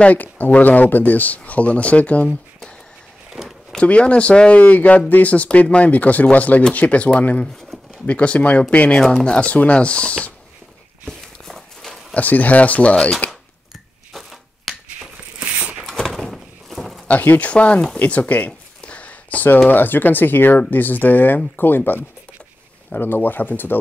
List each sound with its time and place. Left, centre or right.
0.0 s speech: left
3.4 s a sound: centre
3.8 s speech: left
11.1 s walk: centre
12.1 s speech: left
14.1 s shuffling cards: centre
16.1 s a sound: centre
17.1 s speech: left
17.4 s speech: left
18.9 s a sound: left
19.7 s speech: left